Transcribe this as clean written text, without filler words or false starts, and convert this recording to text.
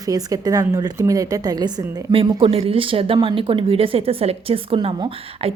ఫేస్కి అయితే నా నుదుటి మీద అయితే తగిలేసింది. మేము కొన్ని రీల్స్ చేద్దామని కొన్ని వీడియోస్ అయితే సెలెక్ట్ చేసుకున్నాము. అయితే.